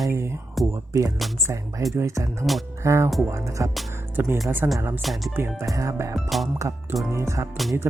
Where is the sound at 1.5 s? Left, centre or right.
Right.